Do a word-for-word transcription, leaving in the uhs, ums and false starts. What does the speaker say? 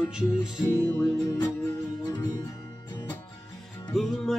Силы. И.